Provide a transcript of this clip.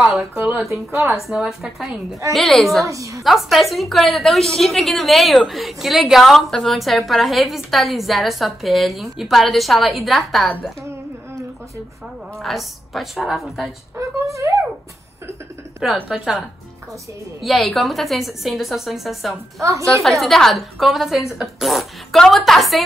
Cola, colou, tem que colar, senão vai ficar caindo. Ai, beleza. Nossa, parece um unicórnio, tem um chifre aqui no meio. Que legal. Tá falando que serve para revitalizar a sua pele e para deixá-la hidratada. Não consigo falar. Pode falar à vontade. Eu não consigo. Pronto, pode falar. Consegui. E aí, como tá sendo a sua sensação? Horrível. Só falei tudo errado. Como tá sendo